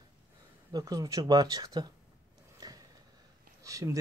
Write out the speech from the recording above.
9,5 bar çıktı. Şimdi.